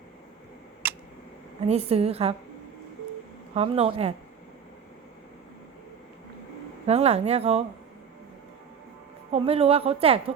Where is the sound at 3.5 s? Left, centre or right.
Centre.